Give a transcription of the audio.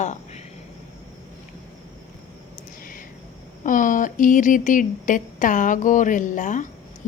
ಈ ರೀತಿ ಡೆತ್ ಆಗೋರೆಲ್ಲ.